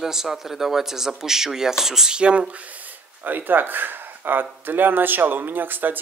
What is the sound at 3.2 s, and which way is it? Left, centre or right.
Speech, right.